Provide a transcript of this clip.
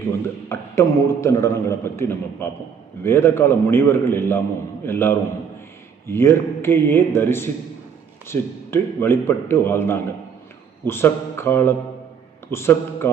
வந்து அட்டமூர்த்த நடனங்களை பற்றி நம்ம பார்ப்போம். வேத கால முனிவர்கள் எல்லாரும் இயற்கையே தரிசிச்சுட்டு வழிபட்டு வாழ்ந்தாங்க. உசத்கால.